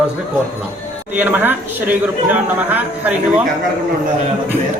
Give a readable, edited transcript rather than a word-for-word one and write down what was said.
కోరుతున్నాం. నమః. శ్రీ గురుభ్యో నమః. హరి ఓం.